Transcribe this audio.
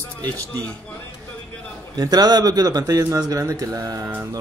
HD. De entrada veo que la pantalla es más grande que la